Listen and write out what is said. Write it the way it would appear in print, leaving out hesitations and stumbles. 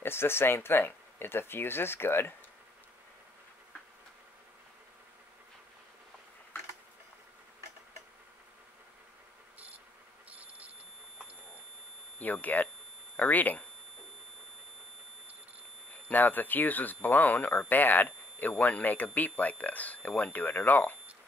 It's the same thing. If the fuse is good, you'll get a reading. Now, if the fuse was blown or bad, it wouldn't make a beep like this. It wouldn't do it at all.